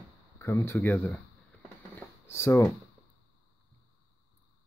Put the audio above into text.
come together. So.